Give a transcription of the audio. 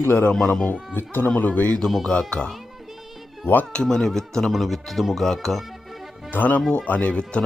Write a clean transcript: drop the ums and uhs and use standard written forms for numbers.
ప్రియులారా, మనము విత్తనములు వేయుదుముగాక, వాక్యమనే విత్తనమును విత్తుదుముగాక, ధనము అనే విత్తనం.